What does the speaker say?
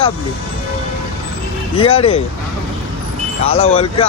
आपली ही गाडी आहे. आला वलक.